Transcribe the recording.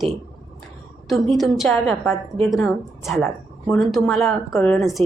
तुम्ही तुमच्या व्यापात व्यग्र झालात म्हणून तुम्हाला कळलं नसेल.